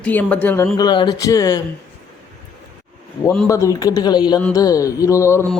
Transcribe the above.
187 ரன்களை அடித்து 9 விக்கெட்டுகளை இழந்து 20 ஓவர்.